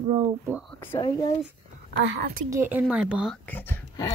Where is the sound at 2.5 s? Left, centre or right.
Centre.